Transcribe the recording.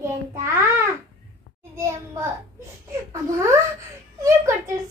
ಅಂತ ಇದೆ ಅಮ್ಮ. ಅಮ್ಮ, ನೀವು ಕೊಡ್ತೀರ.